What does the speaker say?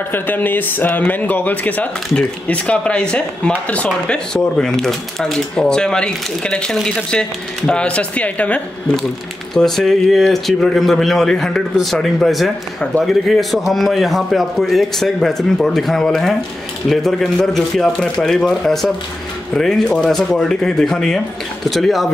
Start करते हैं हमने इस मेन गॉगल्स के साथ जी। इसका प्राइस है मात्र 100 रुपये। 100 रुपये के अंदर। हाँ जी। सो हमारी कलेक्शन की सबसे सस्ती आइटम है। बिल्कुल। तो ऐसे ये चीप रेट के अंदर मिलने वाली है, 100 rupees starting price है। बाकी देखिए दोस्तों, हम यहाँ पे आपको एक से एक बेहतरीन प्रोडक्ट दिखाने वाले हैं लेदर के अंदर, जो कि आपने पहली बार ऐसा रेंज और ऐसा क्वालिटी कहीं देखा नहीं है। तो चलिए आप।